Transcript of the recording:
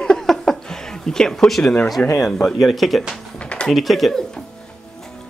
You can't push it in there with your hand, but you got to kick it. You need to kick it.